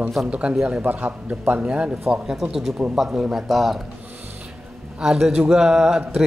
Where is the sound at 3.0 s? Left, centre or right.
Centre.